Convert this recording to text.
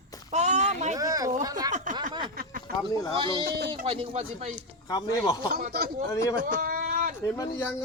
ป้าไม่ที่โก มามา คำนี้เหรอครับลุง ข่อยนึกว่าสิไป คำนี้บอก อันนี้มันเห็นมันยัง